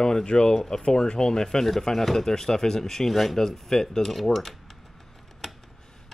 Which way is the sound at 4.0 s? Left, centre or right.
Centre.